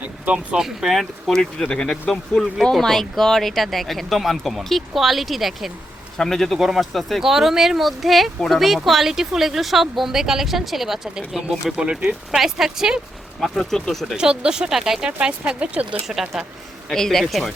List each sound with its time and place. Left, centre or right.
0.3 s speech: centre
1.3 s speech: centre
1.9 s speech: centre
12.0 s speech: centre
13.4 s speech: centre
14.2 s speech: centre
16.2 s speech: centre
16.9 s speech: centre